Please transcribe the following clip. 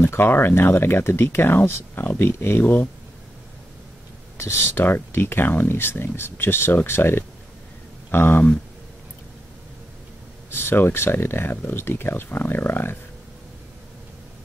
The car, and now that I got the decals, I'll be able to start decaling these things. I'm just so excited. So excited to have those decals finally arrive.